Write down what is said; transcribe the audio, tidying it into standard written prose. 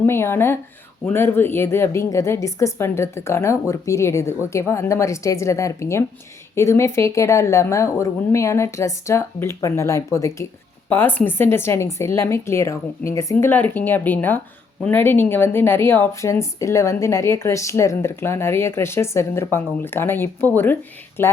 உண்மையான உணர்வு எது அப்படிங்கிறத டிஸ்கஸ் பண்ணுறதுக்கான ஒரு பீரியட் இது, ஓகேவா? அந்த மாதிரி ஸ்டேஜில் தான் இருப்பீங்க. எதுவுமே ஃபேக்கடாக இல்லாமல் ஒரு உண்மையான ட்ரஸ்ட்டாக பில்ட் பண்ணலாம் இப்போதைக்கு. Past miss understandings எல்லாமே கிளியர் ஆகும். நீங்கள் சிங்கிளாக இருக்கீங்க அப்படின்னா முன்னாடி நீங்கள் வந்து நிறைய ஆப்ஷன்ஸ் இல்லை வந்து நிறைய க்ரஷில் இருந்திருக்கலாம், நிறைய க்ரஷஸ் இருந்திருப்பாங்க உங்களுக்கு. ஆனால் இப்போ ஒரு